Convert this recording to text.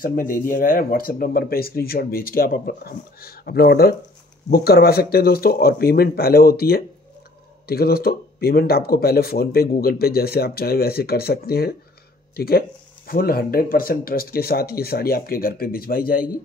में दे दिया गया है। व्हाट्सएप नंबर पे स्क्रीनशॉट भेज के आप अपना ऑर्डर बुक करवा सकते हैं दोस्तों। और पेमेंट पहले होती है, ठीक है दोस्तों। पेमेंट आपको पहले फ़ोन पे, गूगल पे, जैसे आप चाहें वैसे कर सकते हैं, ठीक है। फुल 100% ट्रस्ट के साथ ये साड़ी आपके घर पे भिजवाई जाएगी।